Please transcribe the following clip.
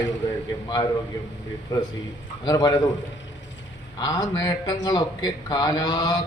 ആയുർദൈർഘ്യം, ആരോഗ്യം, ലിറ്ററസി, അങ്ങനെ പലതുമുണ്ട്. ആ നേട്ടങ്ങളൊക്കെ.